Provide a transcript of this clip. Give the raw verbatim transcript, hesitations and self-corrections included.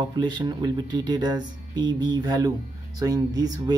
Population will be treated as P B value. So in this way.